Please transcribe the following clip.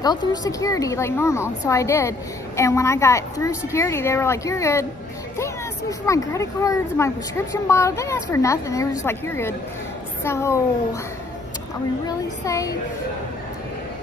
Go through security like normal. So I did. And when I got through security, they were like, you're good. They didn't ask me for my credit cards, my prescription bottle. They asked for nothing. They were just like, you're good. So are we really safe?